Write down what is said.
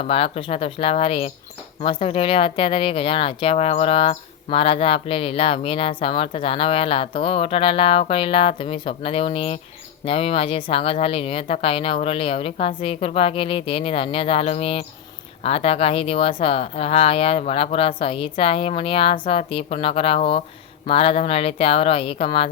बाळकृष्ण तोषला भारी. मस्तक ठेवले हत्यादरी गजाननाच्या पायावर. महाराजा आपले लीला मी ना समर्थ जाणावयाला तो ओटाळाला अवकळीला तुम्ही स्वप्न देऊनी. नवी माझी सांग झाली न्यूनता काही न उरली. अवरी खासी कृपा केली तेने धन्य झालो मी. आता काही दिवस रहा या बाळापुरास, हीच आहे म्हणे आस ती पूर्ण करा हो. महाराज म्हणाले त्यावर एक माझा.